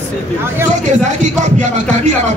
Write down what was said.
Soki ezalaki cope ya bakabila.